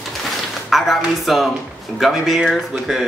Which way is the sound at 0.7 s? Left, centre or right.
Centre.